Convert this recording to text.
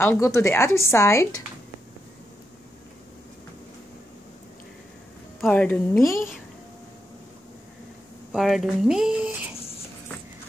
I'll go to the other side. Pardon me. Pardon me.